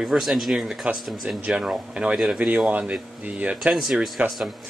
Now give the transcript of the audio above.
Reverse engineering the customs in general. I know I did a video on the 10 series custom.